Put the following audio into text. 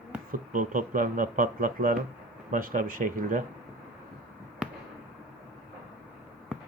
Futbol toplarında patlaklarım başka bir şekilde.